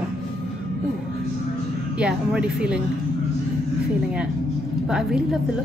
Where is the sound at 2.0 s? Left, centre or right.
Centre.